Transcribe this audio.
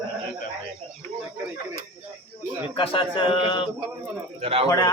विकासाचं थोड्या.